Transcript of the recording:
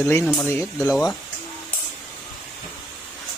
Relay na maliit, dalawa.